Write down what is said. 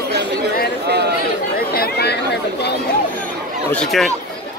They can't find her diploma. Oh, she can't?